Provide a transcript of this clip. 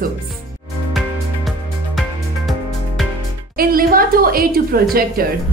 In Livato A2 projector,